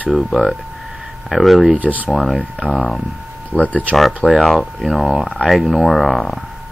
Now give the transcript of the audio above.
Too, but I really just want to let the chart play out. You know, I ignore.